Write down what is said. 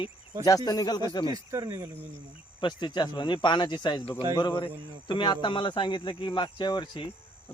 जास्त निघाल का कमी? 35 तर निघालो मिनिमम. 35च्या आसपास, म्हणजे पानाची साईज बघून, बरोबर आहे. तुम्ही आता मला सांगितलं की मागच्या वर्षी.